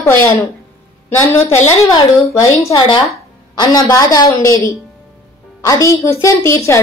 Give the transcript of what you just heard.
పోయాను. నన్ను తెల్లనివాడు వరించాడా అన్న బాధ ఉండేది. అది హుస్సేన్ తీర్చాడు.